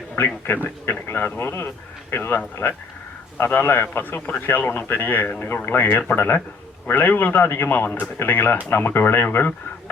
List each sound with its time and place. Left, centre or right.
0.4 s a man's voice: left